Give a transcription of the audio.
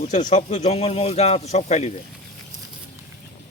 বুঝছেন, সব কিছু জঙ্গল মঙ্গল যা আছে সব খাই লিবে।